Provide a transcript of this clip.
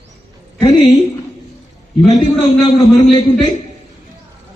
కానీ ఇవన్నీ కూడా ఉన్నా కూడా మనం లేకుంటే.